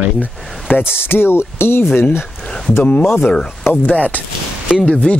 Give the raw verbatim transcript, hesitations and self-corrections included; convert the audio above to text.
That still even the mother of that individual.